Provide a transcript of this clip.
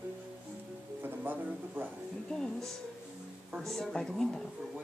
For the mother of the bride. Here he goes. Sit by the window.